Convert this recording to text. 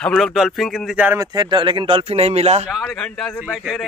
हम लोग डॉल्फिन के इंतजार में थे, लेकिन डॉल्फिन नहीं मिला। 4 घंटा से बैठे रहे।